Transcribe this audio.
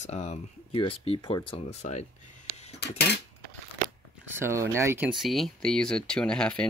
USB ports on the side. Okay, so now you can see they use a 2.5 inch.